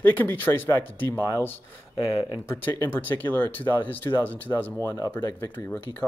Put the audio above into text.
It can be traced back to D. Miles, in particular, his 2000-2001 Upper Deck Victory rookie card.